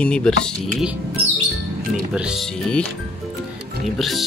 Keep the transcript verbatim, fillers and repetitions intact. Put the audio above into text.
Ini bersih, ini bersih, ini bersih.